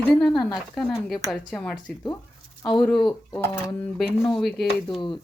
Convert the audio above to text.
ಇದನ್ನು ನನ್ನ ಅಕ್ಕ ನನಗೆ ಪರಿಚಯ ಮಾಡಿಸಿದ್ದು. ಅವರು ಬೆನ್ನೋವಿಗೆ ಇದು.